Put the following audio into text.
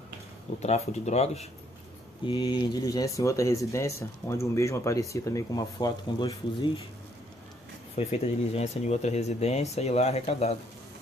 Do tráfico de drogas. E em diligência em outra residência, onde o mesmo aparecia também com uma foto com dois fuzis, foi feita a diligência em outra residência e lá arrecadado.